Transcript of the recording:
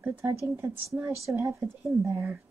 But I think that's nice to have it in there.